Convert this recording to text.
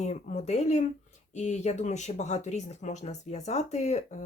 Моделі. І я думаю, ще багато різних можна зв'язати.